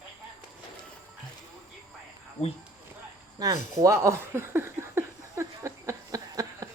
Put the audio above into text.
อุ้ย นั่นขัวออก